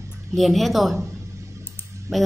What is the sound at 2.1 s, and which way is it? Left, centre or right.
Speech, right.